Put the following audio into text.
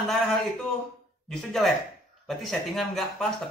Hal itu justru jelek. Berarti settingan nggak pas.